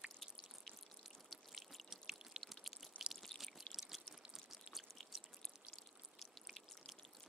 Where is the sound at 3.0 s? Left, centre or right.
Left.